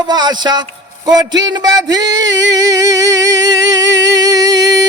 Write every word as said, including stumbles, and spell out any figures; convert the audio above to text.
ভালোবাসা কঠিন ব্যাধি।